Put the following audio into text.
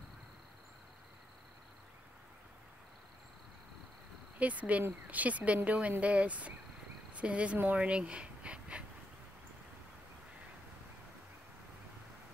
She's been doing this since this morning.